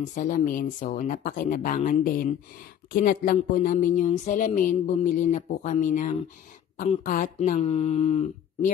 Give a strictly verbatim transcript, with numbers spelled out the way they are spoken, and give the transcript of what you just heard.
Salamin. So, napakinabangan din. Kinat lang po namin yung salamin. Bumili na po kami ng pangkat ng.